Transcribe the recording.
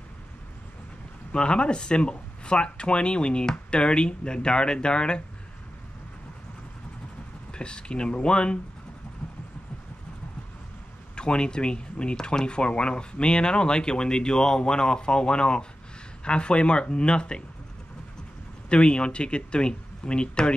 Well, how about a symbol? Flat 20, we need 30. The darta darta. Pesky number 1. 23, we need 24, one off. Man, I don't like it when they do all one off, all one off. Halfway mark, nothing. 3 on ticket 3. We need 30.